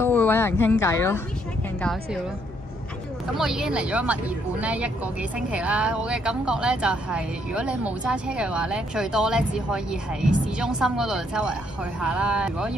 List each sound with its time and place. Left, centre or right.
0.0 s speech: centre
3.3 s speech: centre